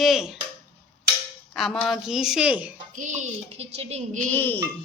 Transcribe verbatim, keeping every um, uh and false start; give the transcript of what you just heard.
આમાં ઘી છે. ઘી, ખીચડી. ઘી.